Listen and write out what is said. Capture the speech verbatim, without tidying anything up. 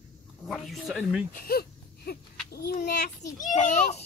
What did you say to me? You nasty fish.